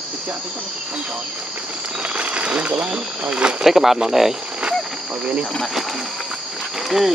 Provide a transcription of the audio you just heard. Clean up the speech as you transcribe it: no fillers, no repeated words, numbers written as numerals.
ចាក់ទៅចង់ចោល នេះក៏បានឲ្យវា តែក៏បានមកដែរ។ ឲ្យវានេះ។